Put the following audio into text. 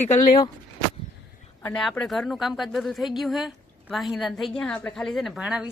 કરી લ્યો. અને આપણે ઘરનું કામકાજ બધું થઈ ગયું હે, વાહિંદાન થઈ ગયા. આપણે ખાલી છે ને ભાણા.